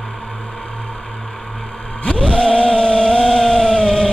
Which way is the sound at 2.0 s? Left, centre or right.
Left.